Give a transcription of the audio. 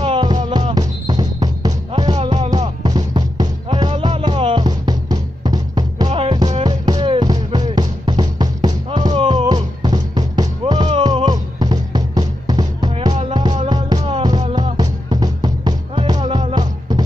La la. La la la. La la la. Oh, oh, la la la la la la. La la la.